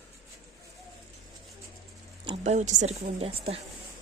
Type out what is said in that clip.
అబ్బాయి వచ్చేసరికి వండేస్తా.